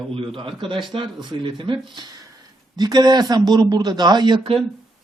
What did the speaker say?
Oluyordu arkadaşlar ısı iletimi. Dikkat edersen boru burada daha yakın.